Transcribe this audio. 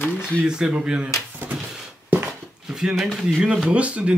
Das will ich jetzt gleich probieren hier. So, vielen Dank für die Hühnerbrust und den